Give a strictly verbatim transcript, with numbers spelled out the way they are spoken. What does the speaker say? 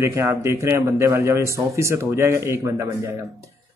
देखें, आप देख रहे हैं बंदे वाले जब ये सौ फीसद हो जाएगा, एक बंदा बन जाएगा।